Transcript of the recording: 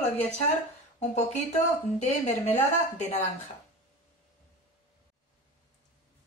Le voy a echar un poquito de mermelada de naranja.